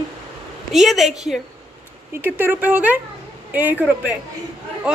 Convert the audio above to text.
ये देखिए, ये कितने रुपए हो गए? 1 रुपए। और।